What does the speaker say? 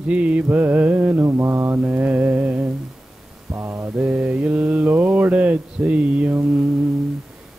ஜீவனுமான பாதையில் ஓடச் செய்யும்.